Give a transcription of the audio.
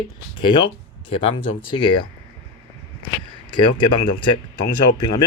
개혁 개방 정책이에요. 개혁 개방 정책. 덩샤오핑 하면.